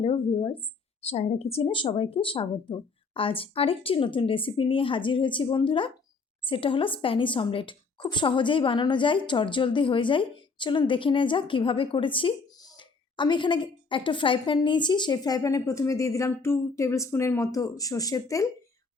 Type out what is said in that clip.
Hello viewers, Saira কিচেনে সবাইকে স্বাগত। আজ আরেকটি নতুন রেসিপি নিয়ে হাজির হয়েছি বন্ধুরা, সেটা হলো স্প্যানিশ অমলেট। খুব সহজেই বানানো যায়, চটজলদি হয়ে যায়। চলুন দেখে নেওয়া যাক কীভাবে করেছি। আমি এখানে একটা ফ্রাই প্যান নিয়েছি। সেই ফ্রাই প্যানে প্রথমে দিয়ে দিলাম 2 টেবিল স্পুনের মতো সর্ষের তেল।